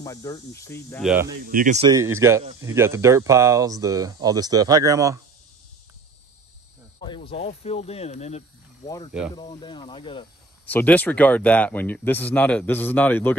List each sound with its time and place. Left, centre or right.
0.0 s speech: centre
1.2 s speech: right
1.9 s speech: centre
7.0 s speech: centre
8.8 s speech: centre
10.7 s speech: centre